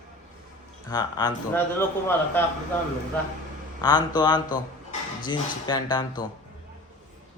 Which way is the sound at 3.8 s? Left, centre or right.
Centre.